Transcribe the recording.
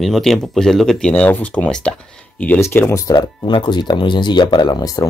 Mismo tiempo, pues es lo que tiene Dofus como está. Y yo les quiero mostrar una cosita muy sencilla para la muestra.